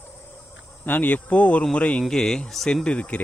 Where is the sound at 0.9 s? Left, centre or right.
Left.